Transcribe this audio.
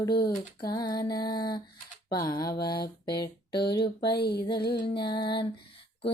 കൊടുക്കാനാ, പാവപ്പെട്ടൊരു പൈതൽ ഞാൻ.